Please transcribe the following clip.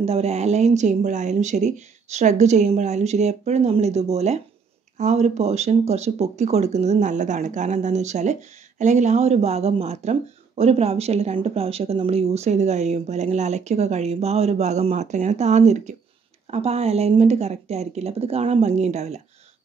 എന്താ പറയുക, അലൈൻ ചെയ്യുമ്പോഴായാലും ശരി, ഷ്രഗ് ചെയ്യുമ്പോഴായാലും ശരി, എപ്പോഴും നമ്മൾ ഇതുപോലെ ആ ഒരു പോർഷൻ കുറച്ച് പൊക്കി കൊടുക്കുന്നത് നല്ലതാണ്. കാരണം എന്താണെന്ന് വെച്ചാൽ അല്ലെങ്കിൽ ആ ഒരു ഭാഗം മാത്രം ഒരു പ്രാവശ്യം അല്ലെങ്കിൽ രണ്ട് പ്രാവശ്യമൊക്കെ നമ്മൾ യൂസ് ചെയ്ത് കഴിയുമ്പോൾ അല്ലെങ്കിൽ അലക്കിയൊക്കെ കഴിയുമ്പോൾ ആ ഒരു ഭാഗം മാത്രം ഇങ്ങനെ താന്നിരിക്കും. അപ്പോൾ ആ അലൈൻമെൻറ്റ് കറക്റ്റ് ആയിരിക്കില്ല, അപ്പോൾ ഇത് കാണാൻ ഭംഗിയുണ്ടാവില്ല.